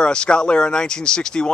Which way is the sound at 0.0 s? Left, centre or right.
Left.